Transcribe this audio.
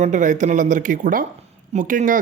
రైతన్నులందరికీ కూడా ముఖ్యంగా.